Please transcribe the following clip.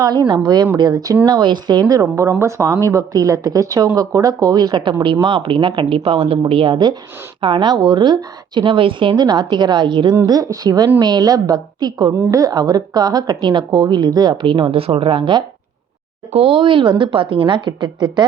யாராலையும் நம்பவே முடியாது. சின்ன வயசுலேருந்து ரொம்ப ரொம்ப சுவாமி பக்தியில் திகைச்சவங்க கூட கோவில் கட்ட முடியுமா அப்படின்னா கண்டிப்பாக வந்து முடியாது. ஆனால் ஒரு சின்ன வயசுலேருந்து நாத்திகராக இருந்து சிவன் மேலே பக்தி கொண்டு அவருக்காக கட்டின கோவில் இது அப்படின்னு வந்து சொல்கிறாங்க. கோவில் வந்து பார்த்திங்கன்னா கிட்டத்தட்ட